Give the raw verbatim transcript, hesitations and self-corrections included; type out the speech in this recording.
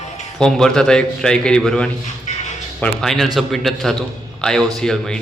Form ભરતા હતા, એક ટ્રાય કરી ભરવાની, પણ ફાઇનલ સબમિટ નથી થતું આઈઓસીએલમાં.